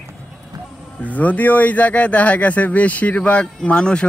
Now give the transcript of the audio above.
যদিও এই জায়গায় দেখা গেছে বেশিরভাগ মানুষ।